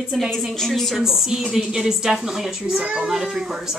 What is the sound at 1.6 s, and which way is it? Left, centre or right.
A woman's voice, centre.